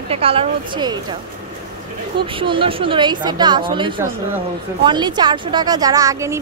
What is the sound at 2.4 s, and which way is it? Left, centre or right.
A woman's voice, centre.